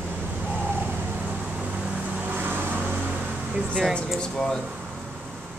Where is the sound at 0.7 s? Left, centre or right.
Right.